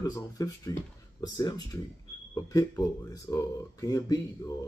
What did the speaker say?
On 5th Street or 7th Street or Pit Boys or PNB or